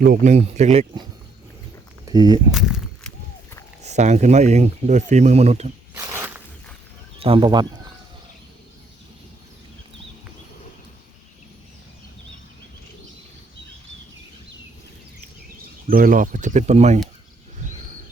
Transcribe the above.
ลูกหนึ่งเล็กๆ ที่สร้างขึ้นมาเองโดยฝีมือมนุษย์ครับ ตามประวัติ โดยรอบก็จะเป็นต้นไม้